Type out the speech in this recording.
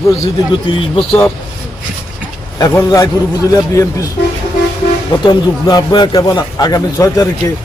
করেছি দীর্ঘ 30 বছর। এখন রায়পুর উপজেলা বিএনপির প্রথম যুগ্ম আহ্বায়ক এবং আগামী 6 তারিখে।